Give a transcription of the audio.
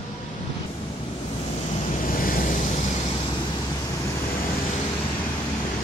(no speech)